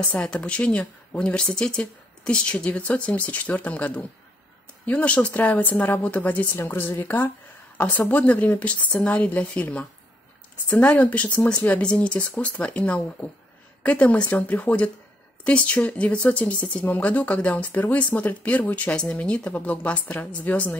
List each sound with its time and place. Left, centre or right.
0.0 s speech: centre
6.5 s speech: left; by 20.7 s centre